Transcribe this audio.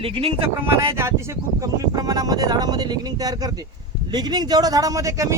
लिग्निंगचं प्रमाण आहे ते अतिशय खूप कमी प्रमाणामध्ये झाडामध्ये लिग्निंग तयार करते. लिग्निंग जेवढं झाडामध्ये कमी.